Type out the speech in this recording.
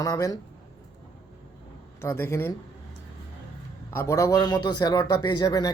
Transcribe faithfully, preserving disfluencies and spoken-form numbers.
বানাবেন তারা দেখে নিন। আর বরাবরের মতো সালোয়ারটা পেয়ে যাবেন।